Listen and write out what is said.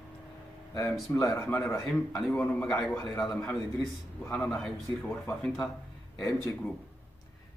Bismi illahi raxmaani raxiim. Anigoona magacayga waxaa la yihahdaa Maxamed Idriis, waxaana nahay wasiirka warfaafinta ee MJ Group.